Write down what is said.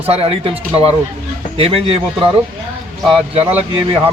ఒకసారి అడిగి తెలుసుకున్న వారు ఏమేం చేయబోతున్నారు, జనాలకి ఏమి హామీ.